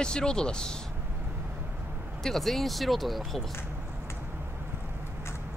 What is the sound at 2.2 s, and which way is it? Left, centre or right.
Speech, centre.